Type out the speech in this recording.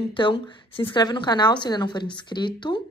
Então, se inscreve no canal se ainda não for inscrito.